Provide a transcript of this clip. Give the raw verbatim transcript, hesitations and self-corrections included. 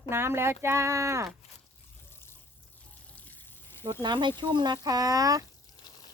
น้ำแล้วจ้า รดน้ำให้ชุ่มนะคะ